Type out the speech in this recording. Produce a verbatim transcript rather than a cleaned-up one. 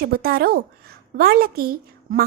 చెబుతారో వాళ్ళకి.